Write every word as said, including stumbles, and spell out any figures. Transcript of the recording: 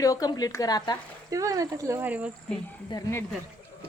Video complete कर आता. ते बघ ना, कसलं भारी बघते. धर, नीट धर.